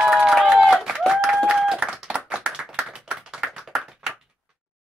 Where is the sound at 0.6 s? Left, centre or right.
Centre.